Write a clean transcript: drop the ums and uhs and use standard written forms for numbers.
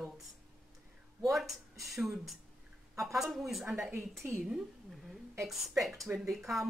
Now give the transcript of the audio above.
What should a person who is under 18 expect when they come?